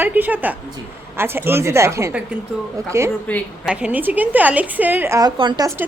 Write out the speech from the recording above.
কি সাদা? জি। আচ্ছা, এই যে দেখেন। কিন্তু কাপড়ের উপরে দেখেন, নিচে কিন্তু অ্যালেক্সের কন্ট্রাস্টে।